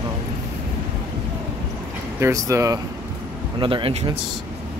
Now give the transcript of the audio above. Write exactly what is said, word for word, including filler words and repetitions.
Um, there's the another entrance.